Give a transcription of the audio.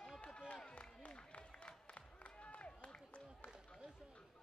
No te pegaste, vení. No te pegaste la cabeza.